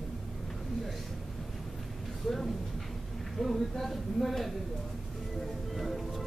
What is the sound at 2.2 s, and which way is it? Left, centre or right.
A man's voice, centre.